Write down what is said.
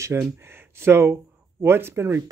So what's been